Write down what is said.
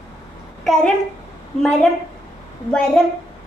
കരം, മരം, വരം.